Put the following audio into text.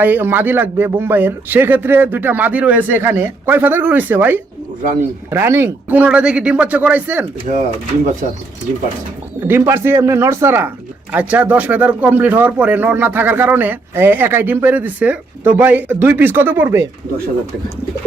মাদি লাগবে বোম্বাইয়ের, সেক্ষেত্রে দুইটা মাদি রয়েছে এখানে। কয় ফেদার রয়েছে ভাই? রানিং। রানিং। কোনোটা দেখি ডিম বাচ্চা করাইছেন? হ্যাঁ, ডিম বাচ্চা, ডিম পারছে। ডিম পারছি এমনি নরসারা। আচ্ছা, 10 ফেদার কমপ্লিট হওয়ার পরে নর না থাকার কারণে একাই ডিম পেরে দিচ্ছে। তো ভাই, দুই পিস কত পড়বে? 10,000 টাকা।